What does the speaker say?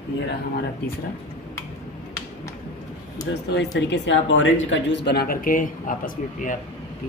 ये रहा हमारा तीसरा। दोस्तों इस तरीके से आप ऑरेंज का जूस बना करके आपस में पी।